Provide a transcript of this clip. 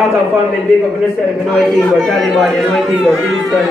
Family, big up yourself, you know I think, go Taliban, you know I think, go Kingston.